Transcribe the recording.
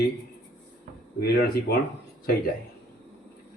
વેલણથી પણ થઈ જાય.